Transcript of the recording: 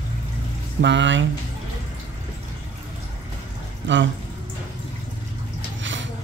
Bye. Oh.